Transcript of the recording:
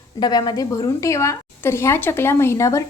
डब्यामध्ये भरून ठेवा. तर ह्या चकल्या महिनाभर.